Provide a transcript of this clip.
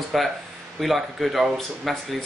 But we like a good old sort of masculine.